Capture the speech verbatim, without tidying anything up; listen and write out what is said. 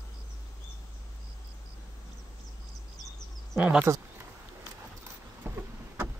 お、また。